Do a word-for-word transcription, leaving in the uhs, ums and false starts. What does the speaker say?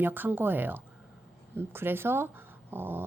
입력한 거예요. 음, 그래서 어,